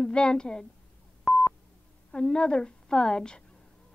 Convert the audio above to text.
Invented. Another fudge.